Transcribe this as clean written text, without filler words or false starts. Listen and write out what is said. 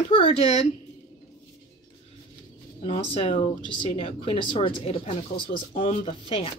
Emperor did. And also, just so you know, Queen of Swords, Eight of Pentacles was on the fence.